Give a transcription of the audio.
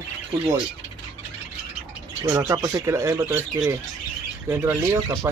Full body. Bueno, acá parece que la hembra otra vez quiere que entró al nido, capaz.